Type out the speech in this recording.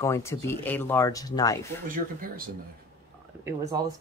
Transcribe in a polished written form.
Going to be a large knife. What was your comparison knife? It was all this.